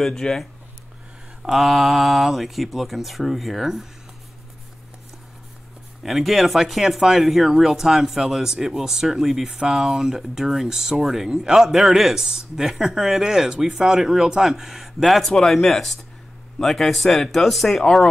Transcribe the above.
Good, Jay. Let me keep looking through here. And again, if I can't find it here in real time, fellas, it will certainly be found during sorting. Oh, there it is. There it is. We found it in real time. That's what I missed. Like I said, it does say RO.